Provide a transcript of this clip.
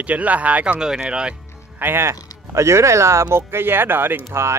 Chính là hai con người này rồi. Hay ha. Ở dưới này là một cái giá đỡ điện thoại.